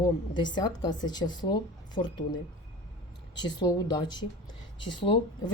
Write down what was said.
Десятка — це число фортуни, число удачі, число.